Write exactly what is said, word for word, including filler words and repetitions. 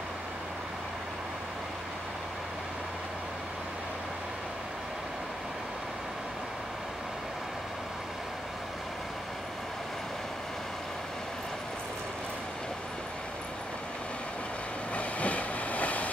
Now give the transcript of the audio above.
(no speech)